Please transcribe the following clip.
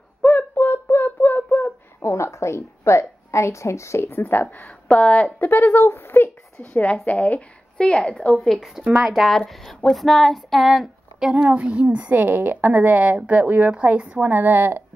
Whoop, whoop, whoop, whoop, whoop. Well, not clean, but I need to change the sheets and stuff. But the bed is all fixed, should I say. So yeah, it's all fixed. My dad was nice, and I don't know if you can see under there, but we replaced one of the